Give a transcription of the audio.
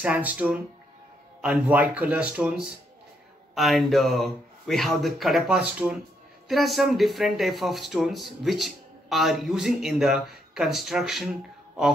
Sandstone and white color stones, and we have the Kadapa stone. There are some different type of stones which are using in the construction of.